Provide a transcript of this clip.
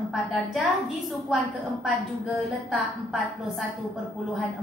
Darjah. Di sukuan keempat juga letak 41.4.